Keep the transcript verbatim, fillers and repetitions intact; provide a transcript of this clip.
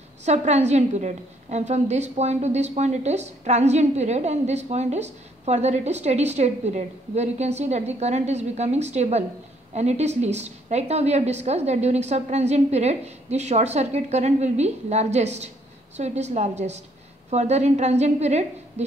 Subtransient period, and from this point to this point it is transient period, and this point is further it is steady state period, where you can see that the current is becoming stable and it is least. Right now we have discussed that during subtransient period the short circuit current will be largest, so it is largest. Further in transient period the